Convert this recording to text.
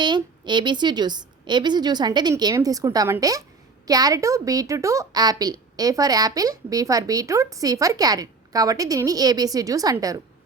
ABC juice. ABC juice అంటే దీనికి ఏమేమి తీసుకుంటామంటే carrot, beetroot, apple. A for apple, B for beetroot, C for carrot. కాబట్టి దీనిని ABC juice అంటారు.